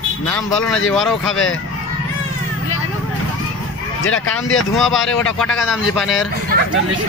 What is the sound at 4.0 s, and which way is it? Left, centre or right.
Speech, left.